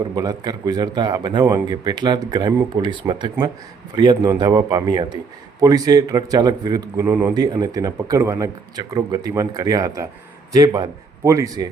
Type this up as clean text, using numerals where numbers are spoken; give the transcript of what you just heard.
બળાત્કાર ગુજારતા આ બનાવ અંગે પેટલાદ ગ્રામ્ય પોલીસ મથકમાં ફરિયાદ નોંધાવા પામી હતી. પોલીસે ટ્રક ચાલક વિરુદ્ધ ગુનો નોંધી અને તેના પકડવાના ચક્રો ગતિમાન કર્યા હતા. જે બાદ પોલીસે